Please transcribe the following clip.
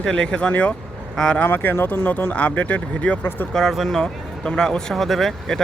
লিখে জানিও। আর আমাকে নতুন নতুন আপডেটেড ভিডিও প্রস্তুত করার জন্য তোমরা উৎসাহ দেবে, এটা।